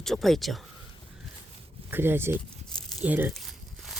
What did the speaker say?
쪽파 있죠. 그래야지 얘를.